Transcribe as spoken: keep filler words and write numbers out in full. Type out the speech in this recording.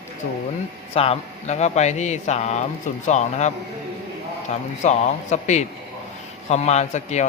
ศูนย์ สาม แล้วก็ไปที่ สามศูนย์สอง นะครับ สามศูนย์สอง Speed Command Scale.